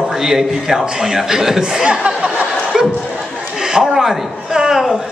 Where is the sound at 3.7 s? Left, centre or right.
Centre.